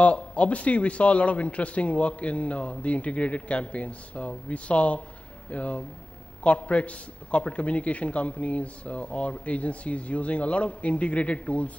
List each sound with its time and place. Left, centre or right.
0.0 s a man's voice: left